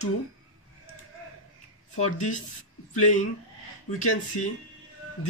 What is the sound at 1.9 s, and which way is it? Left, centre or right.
Speech, centre.